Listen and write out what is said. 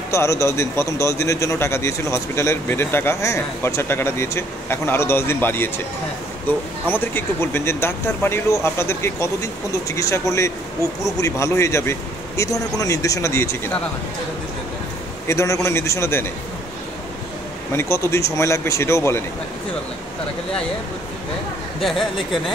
তো আরও 10 দিন, প্রথম 10 দিনের জন্য টাকা দিয়েছিল হসপিটালের বেডের টাকা, হ্যাঁ, খরচার টাকাটা দিয়েছে, এখন আরও 10 দিন বাড়িয়েছে। তো আমাদেরকে একটু বলবেন যে ডাক্তার বানিয়েলো আপনাদেরকে কতদিন পর্যন্ত চিকিৎসা করলে ও পুরোপুরি ভালো হয়ে যাবে, এই ধরনের কোনো নির্দেশনা দিয়েছে কিনা? এ ধরনের কোনো নির্দেশনা দেয়নি, মানে কতদিন সময় লাগবে সেটাও বলেনি। তারা খালি আইয়ে দেখে লিখে নেয়।